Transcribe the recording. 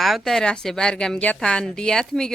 આવતા રહ્યા છે, બાર ગામ ગયા થા અને દી આથમી.